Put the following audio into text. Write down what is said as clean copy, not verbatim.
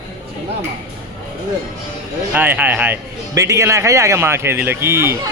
হায় হায় হায়, বেটিকে না খাই আগে মা খেয়ে দিল কি।